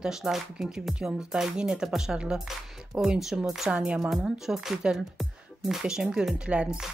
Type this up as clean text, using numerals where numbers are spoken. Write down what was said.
Arkadaşlar, bugünkü videomuzda yine de başarılı oyuncumuz Can Yaman'ın çok güzel muhteşem görüntülerini.